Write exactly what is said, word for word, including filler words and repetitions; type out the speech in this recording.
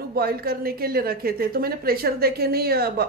Boil करने के लिए रखे थे, तो मैंने प्रेशर देके नहीं।